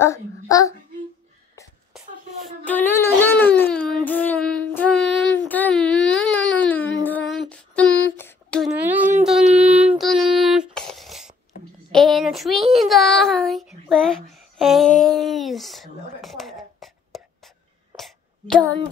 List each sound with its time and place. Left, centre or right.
0.0 s speech: centre
2.0 s a sound: centre
4.0 s child singing: centre
7.0 s female singing: centre
9.5 s child singing: right
9.8 s a sound: centre
12.7 s child singing: centre
17.9 s throat clearing: centre